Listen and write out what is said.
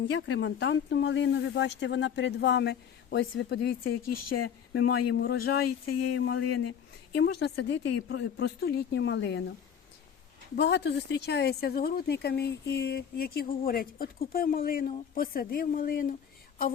Як ремонтантну малину, ви бачите, вона перед вами. Ось ви подивіться, які ще ми маємо урожаї цієї малини. І можна садити і просту літню малину. Багато зустрічаюся з огородниками, які говорять, от купив малину, посадив малину, а